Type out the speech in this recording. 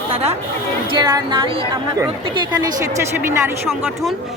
তারা যারা নারী, আমরা প্রত্যেকে এখানে স্বেচ্ছাসেবী নারী সংগঠন।